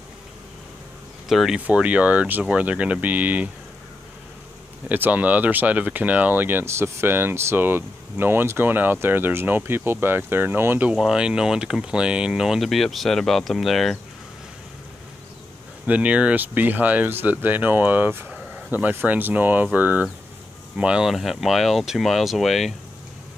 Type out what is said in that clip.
30, 40 yards of where they're going to be. It's on the other side of a canal against the fence, so no one's going out there. There's no people back there. No one to whine, no one to complain, no one to be upset about them there. The nearest beehives that they know of, that my friends know of, are mile and a half, mile, 2 miles away.